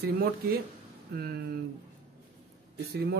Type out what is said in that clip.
remote